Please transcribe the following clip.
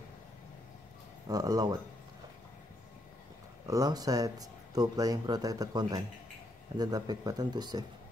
Allow it. Allow sites to playing protected content, and then tap back button to save.